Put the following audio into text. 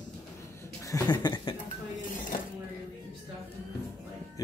That's why you gotta be careful where you leave your stuff and like.